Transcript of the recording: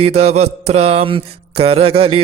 വസ്ത്രാം. കരകലി.